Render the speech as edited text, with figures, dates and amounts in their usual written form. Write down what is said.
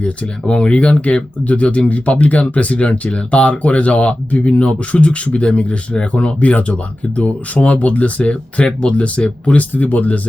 গিয়েছিলেন এবং রিগানকে, যদিও তিনি রিপাবলিকান প্রেসিডেন্ট ছিলেন, তার করে যাওয়া বিভিন্ন সুযোগ সুবিধা ইমিগ্রেশনের এখনো বিরাজমান। কিন্তু সময় বদলেছে, থ্রেট বদলেছে, পরিস্থিতি বদলেছে।